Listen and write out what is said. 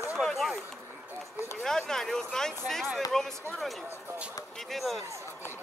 You had 9. It was 9-6, and then Roman scored on you. He did a.